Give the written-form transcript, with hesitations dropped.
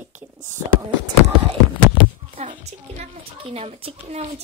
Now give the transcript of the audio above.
Chicken song time. I'm chicken, I'm a chicken, I'm a chicken, I'm a